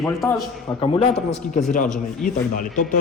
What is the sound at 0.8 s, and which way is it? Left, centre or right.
Speech, centre.